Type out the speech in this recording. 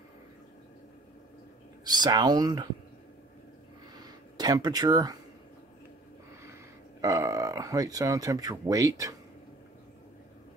Sound, temperature, height, sound, temperature, weight.